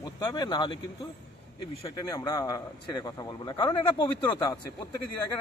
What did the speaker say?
করতে হবে, না হলে কিন্তু এই বিষয়টা নিয়ে আমরা ছেড়ে কথা বলবো না। কারণ এটা পবিত্রতা আছে, প্রত্যেকের জায়গায়।